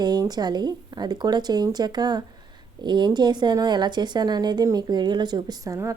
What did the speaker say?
చేయించాలి. అది కూడా చేయించాక ఏం చేశానో ఎలా చేశానో అనేది మీకు వీడియోలో చూపిస్తాను.